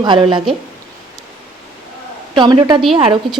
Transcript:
ভালো লাগে। টমেটোটা দিয়ে আরও কিছু।